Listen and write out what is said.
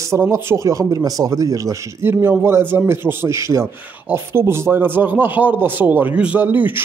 Restorana çox yaxın bir məsafədə yerləşir. 20 yanvar Əcəmi metrosuna işləyən avtobus dayanacağına hardasa olar 150-200.